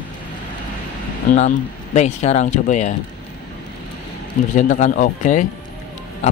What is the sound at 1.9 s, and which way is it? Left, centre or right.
Speech, left.